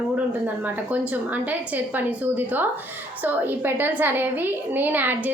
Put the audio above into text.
కూడా ఉంటుందన్నమాట కొంచెం, అంటే చేతి పని సూదితో. సో ఈ పెటల్స్ అనేవి నేను యాడ్.